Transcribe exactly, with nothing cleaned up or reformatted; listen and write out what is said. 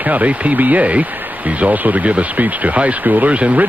County P B A. He's also to give a speech to high schoolers in Richmond.